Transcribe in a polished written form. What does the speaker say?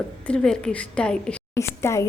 ഒത്തിരി പേർക്ക് ഇഷ്ടമായി.